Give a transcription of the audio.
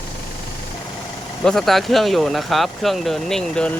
รถสตาร์ทเครื่องอยู่นะครับ เครื่องเดินนิ่งเดิน